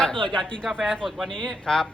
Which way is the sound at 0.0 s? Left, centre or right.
Centre.